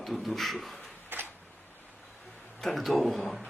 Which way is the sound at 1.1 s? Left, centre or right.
Right.